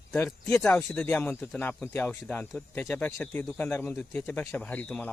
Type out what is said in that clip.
तर तेच औषधं द्या म्हणतो, तर आपण ते औषधं आणतो. त्याच्यापेक्षा ते दुकानदार म्हणतो त्याच्यापेक्षा भारी तुम्हाला.